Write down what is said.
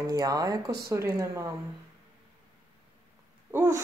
Ani já jako sorry nemám. Uf.